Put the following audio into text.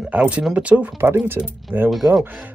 Outing number 2 for Paddington. There we go.